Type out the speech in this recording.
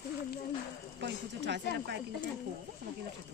Point khu chu tha se la pipe in ten phuh vak vak ila tha.